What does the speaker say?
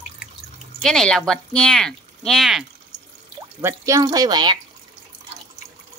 Cái này là vịt nha, nha. Vịt chứ không phải vẹt.